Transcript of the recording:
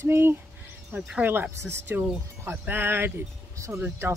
Me. My prolapse is still quite bad. It sort of does.